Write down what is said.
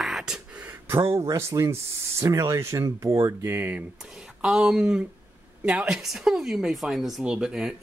Pro Wrestling Simulation board game. Now, some of you may find this a little bit